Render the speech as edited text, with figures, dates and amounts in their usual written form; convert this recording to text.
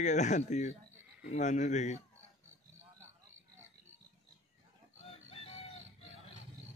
Manu dekhi.